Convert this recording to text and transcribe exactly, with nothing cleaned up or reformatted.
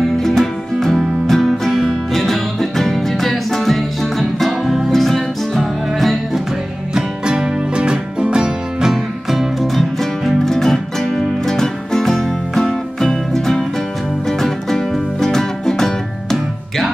You know, the nearer your destination, the more you slip sliding away. God.